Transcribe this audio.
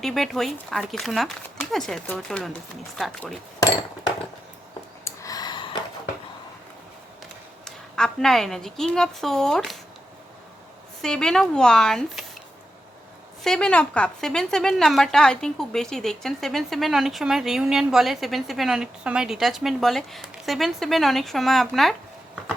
Motivate হই, আর কিছু না, ঠিক আছে? তো চলুন দেখে স্টার্ট করি। আপনার energy King of Swords, Seven of Wands, Seven of Cup। 77 নাম্বারটা I think খুব বেশি দেখছেন। 77 অনেক সময় রিউনিয়ন বলে, 77 অনেক সময় ডিটাচমেন্ট বলে, 77 অনেক সময় আপনার।